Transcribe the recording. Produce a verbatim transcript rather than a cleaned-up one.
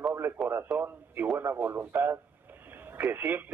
Noble corazón y buena voluntad que siempre.